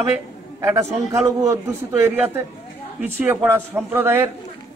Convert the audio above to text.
একটা সংখ্যালঘু অধ্যুষিত এরিয়াতে পিছিয়ে পড়া সম্প্রদায়ের।